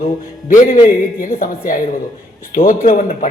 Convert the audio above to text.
ಬೇರೆ ಬೇರೆ ರೀತಿಯಲ್ಲಿ ಸಮಸ್ಯೆ ಆಗಿರ್ಬೋದು. ಸ್ತೋತ್ರವನ್ನು.